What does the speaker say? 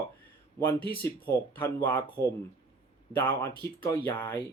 วันที่ 16 ธันวาคม ดาวอาทิตย์ก็ย้าย